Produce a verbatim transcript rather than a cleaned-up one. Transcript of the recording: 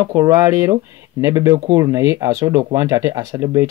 Olwaleero ne Bebe Cool naye asobodde okuba nti ate acelebrate.